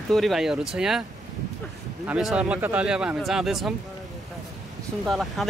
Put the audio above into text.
तोरी भाइहरू छ यहाँ। हामी सर्लक्क ताले अब हामी जाँदैछौँ सुन्तला खाँदै।